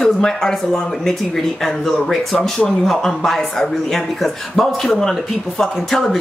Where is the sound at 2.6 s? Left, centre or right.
Centre.